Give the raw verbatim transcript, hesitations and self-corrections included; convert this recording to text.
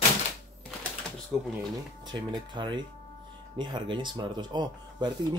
Terus gue punya ini three minute curry. Ini harganya sembilan ratus. Oh, berarti ini.